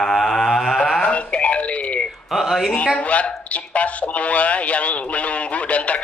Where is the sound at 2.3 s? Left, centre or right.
Centre.